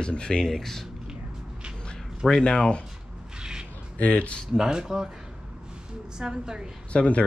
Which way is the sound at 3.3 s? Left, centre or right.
Right.